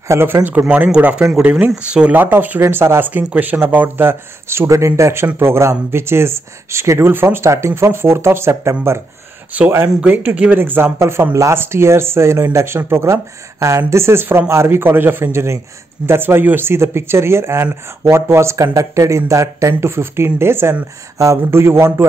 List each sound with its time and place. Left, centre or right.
0.1 s speech: right; by 2.1 s centre
2.1 s speech: right
2.6 s speech: right
10.0 s speech: right
10.6 s speech: right
19.7 s speech: right